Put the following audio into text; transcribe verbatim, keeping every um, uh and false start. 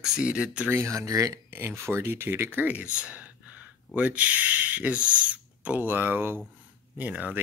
Exceeded three hundred forty-two degrees, which is below, you know, the